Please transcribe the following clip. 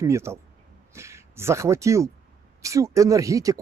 Ахметов захватил всю энергетику.